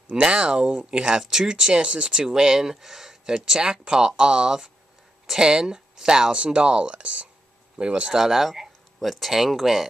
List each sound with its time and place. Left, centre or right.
0.1 s speech: centre